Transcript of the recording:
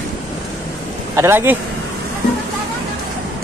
Ada lagi?